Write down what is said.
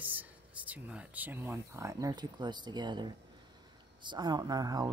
It's too much in one pot, and they're too close together. So I don't know how